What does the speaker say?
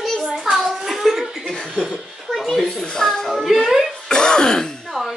You? No.